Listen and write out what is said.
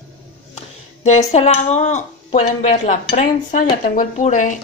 De este lado pueden ver la prensa, ya tengo el puré.